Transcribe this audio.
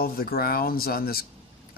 Of the grounds on this.